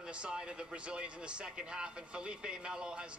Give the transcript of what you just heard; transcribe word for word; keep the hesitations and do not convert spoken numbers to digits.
On the side of the Brazilians in the second half, and Felipe Melo has.